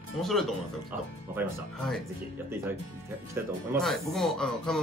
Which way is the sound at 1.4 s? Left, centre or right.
Centre.